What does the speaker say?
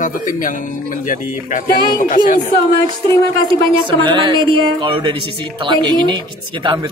Satu tim yang menjadi perhatian untuk Thank you so much. Terima kasih banyak teman-teman media. Kalau udah di sisi telat kayak gini, kita ambil.